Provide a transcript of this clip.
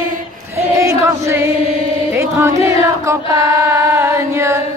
Égorger, étrangler leur campagne.